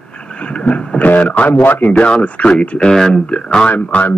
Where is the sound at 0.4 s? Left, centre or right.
Left.